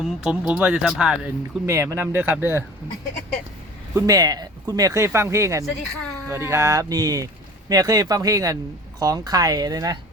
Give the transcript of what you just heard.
ผมว่าจะสัมภาษณ์คุณแม่มานำเด้อครับเด้อ คุณแม่เคยฟังเพลงกัน สวัสดีค่ะ สวัสดีครับ นี่ แม่เคยฟังเพลงกันของใครอะไรนะ